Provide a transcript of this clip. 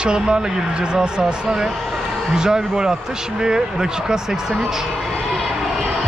Çalımlarla girdi ceza sahasına ve güzel bir gol attı. Şimdi dakika 83.